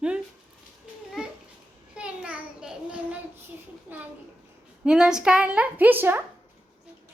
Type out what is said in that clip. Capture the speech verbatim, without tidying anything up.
हम्म? निनाश काय आणलं? फिश.